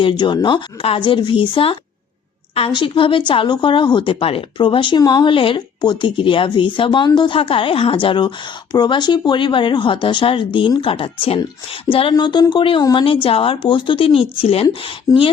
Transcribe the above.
জন্য কাজের ভিসা আংশিকভাবে চালু করা হতে পারে। প্রবাসী মহলের প্রতিক্রিয়া, ভিসা বন্ধ থাকায় হাজারো প্রবাসী পরিবারের হতাশার দিন কাটাচ্ছেন। যারা নতুন করে ওমানে যাওয়ার প্রস্তুতি নিচ্ছিলেন।